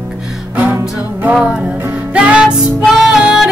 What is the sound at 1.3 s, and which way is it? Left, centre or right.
Music, centre.